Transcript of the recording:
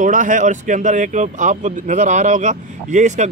तोड़ा है और इसके अंदर एक आपको नज़र आ रहा होगा, ये इसका।